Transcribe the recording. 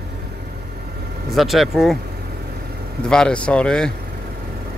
Zaczepu, dwa resory.